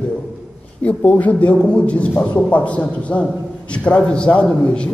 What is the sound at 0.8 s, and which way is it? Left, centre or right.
A man's voice, left.